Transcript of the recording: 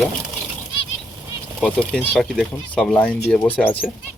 কত ফিঞ্চ পাখি দেখুন, সব লাইন দিয়ে বসে আছে।